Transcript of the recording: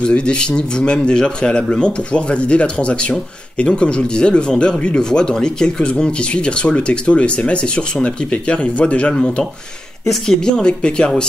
Vous avez défini vous-même déjà préalablement pour pouvoir valider la transaction. Et donc, comme je vous le disais, le vendeur, lui, le voit dans les quelques secondes qui suivent, il reçoit le texto, le SMS, et sur son appli Paycard, il voit déjà le montant. Et ce qui est bien avec Paycard aussi,